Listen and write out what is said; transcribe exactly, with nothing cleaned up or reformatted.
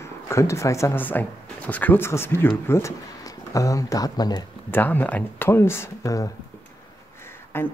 Könnte vielleicht sein, dass es ein etwas kürzeres Video wird. Ähm, da hat meine Dame ein tolles äh, Ein